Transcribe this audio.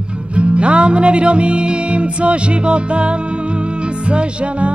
Nám nevidomým, co životem se žene.